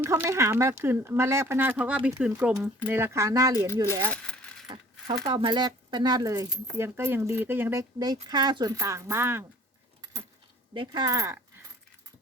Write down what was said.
เขาไม่หามาคืนมาแลกป้านาฏเขาก็เอาไปคืนกรมในราคาหน้าเหรียญอยู่แล้ว เขาก็เอามาแลกป้านาฏเลย ยังดีก็ยังได้ค่าส่วนต่างบ้าง ได้ค่า